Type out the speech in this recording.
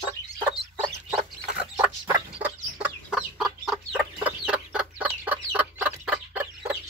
(no speech)